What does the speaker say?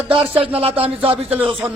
शासनाला आता आम्ही जाब विचारले.